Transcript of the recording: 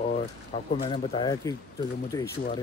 और आपको मैंने बताया कि जो जो मुझे इशू आ रहे।